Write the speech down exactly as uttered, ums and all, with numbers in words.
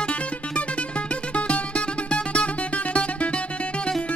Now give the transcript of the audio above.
(no speech)